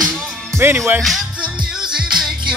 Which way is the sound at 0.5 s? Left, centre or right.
Right.